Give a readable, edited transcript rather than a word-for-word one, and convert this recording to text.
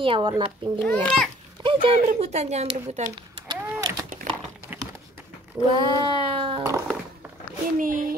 Ya, warna pink gini ya. Jangan berebutan, jangan berebutan. Wow. Ini.